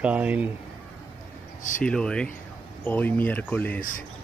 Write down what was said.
Acá en Siloé, hoy miércoles.